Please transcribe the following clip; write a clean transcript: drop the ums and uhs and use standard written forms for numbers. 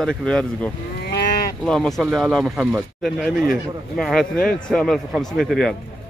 بارك له يرزقه. اللهم صل على محمد. النعيمية معها اثنين تساوي 1500 ريال.